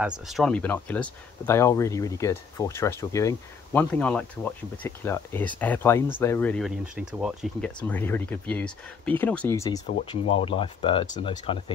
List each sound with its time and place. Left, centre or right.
0.0 s speech: centre
9.8 s speech: left